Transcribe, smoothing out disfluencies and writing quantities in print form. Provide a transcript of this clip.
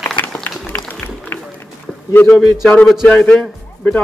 ये जो अभी चारों बच्चे आए थे, बेटा।